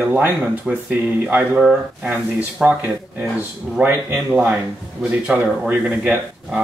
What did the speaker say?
Alignment with the idler and the sprocket is right in line with each other, or you're going to get